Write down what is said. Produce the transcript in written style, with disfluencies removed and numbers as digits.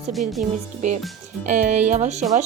Bildiğimiz gibi yavaş yavaş.